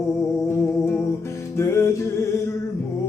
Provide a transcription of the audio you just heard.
내 죄를.